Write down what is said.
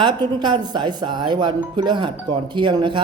ครับทุกท่านสายวันพฤหัสก่อนเที่ยงนะครับ